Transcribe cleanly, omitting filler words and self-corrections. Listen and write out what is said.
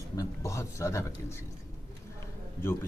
में बहुत ज़्यादा वैकेंसीज थी जो।